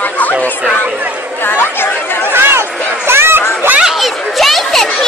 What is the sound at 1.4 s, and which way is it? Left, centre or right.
Chatter, left.